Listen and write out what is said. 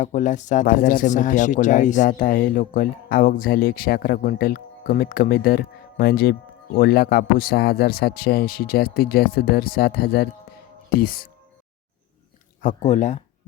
अकोला बाजार समिती अकोला 7640. जात आहे लोकल. आवक झाली 111 क्विंटल. कमीत कमी दर म्हणजे ओला कापूस 6780, जास्तीत जास्त दर 7030. अकोला.